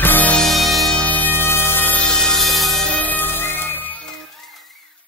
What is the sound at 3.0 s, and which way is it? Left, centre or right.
Music, left.